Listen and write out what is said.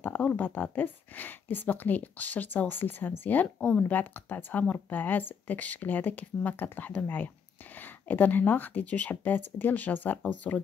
أو البطاطس اللي سبق لي قشرتها وغسلتها مزيان، ومن بعد قطعتها مربعات داك الشكل هذا كيف ما كتلاحظوا معايا. أيضا هنا خديت جوج حبات ديال الجزر أو الزرود.